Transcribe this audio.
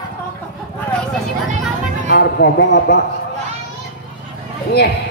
Arep ngomong apa? Nyeh.